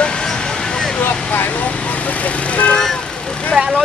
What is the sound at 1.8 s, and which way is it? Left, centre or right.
Speech, left.